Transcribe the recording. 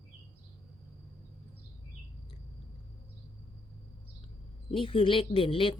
นี่คือเลขเด่นเลข